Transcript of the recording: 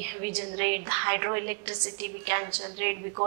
We generate the hydroelectricity we can generate because.